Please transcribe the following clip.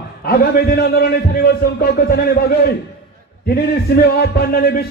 Agami dino norokni thani bo chwng kok kwchanani bagwi tini ni simi o pandani.